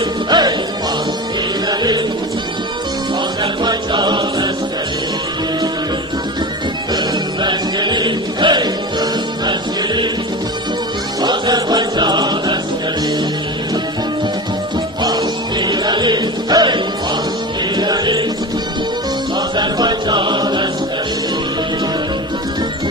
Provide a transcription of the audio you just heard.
Hey, marş irəli, Azərbaycan əsgəri. Dönməz geri, hey, dönməz geri, Azərbaycan əsgəri. Marş irəli, hey, marş irəli, Azərbaycan əsgəri.